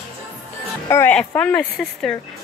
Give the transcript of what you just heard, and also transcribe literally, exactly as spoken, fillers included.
Alright, I found my sister.